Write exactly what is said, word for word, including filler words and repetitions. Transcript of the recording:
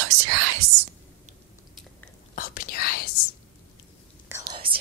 Close your eyes. Open your eyes. Close.